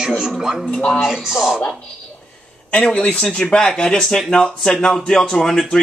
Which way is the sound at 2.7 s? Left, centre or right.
Centre.